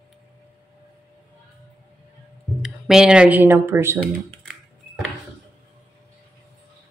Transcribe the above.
Main energy ng person mo.